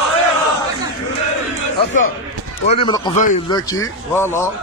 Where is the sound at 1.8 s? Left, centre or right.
Left.